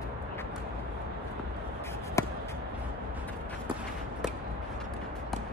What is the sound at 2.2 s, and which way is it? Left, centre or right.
Basketball bounce, centre.